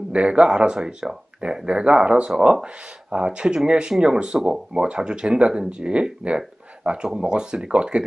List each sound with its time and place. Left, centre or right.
0.1 s speech: right